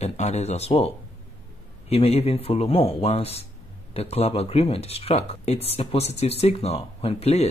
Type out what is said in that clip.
And others as well. He may even follow more once the club agreement is struck. It's a positive signal when players